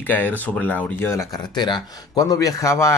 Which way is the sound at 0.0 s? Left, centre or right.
Left.